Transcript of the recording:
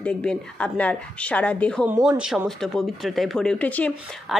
দেখবেন আপনার সারা দেহ মন সমস্ত পবিত্রতায় ভরে উঠেছে। আর